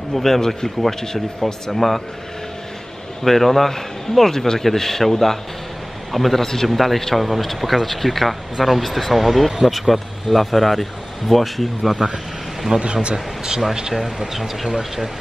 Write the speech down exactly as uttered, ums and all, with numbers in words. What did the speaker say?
Bo wiem, że kilku właścicieli w Polsce ma Veyrona. Możliwe, że kiedyś się uda. A my teraz idziemy dalej. Chciałem wam jeszcze pokazać kilka zarąbistych samochodów. Na przykład LaFerrari Włosi w latach dwa tysiące trzynaście dwa tysiące osiemnaście.